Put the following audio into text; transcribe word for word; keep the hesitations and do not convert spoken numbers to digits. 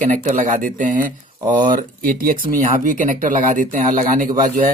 Connector लगा देते हैं और A T x में यहाँ भी कनेक्टर लगा देते हैं। लगाने के बाद जो है।